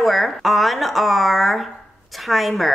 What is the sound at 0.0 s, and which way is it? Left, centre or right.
A woman's voice, centre.